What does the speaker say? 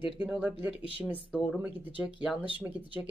Tedirgin olabilir. İşimiz doğru mu gidecek, yanlış mı gidecek?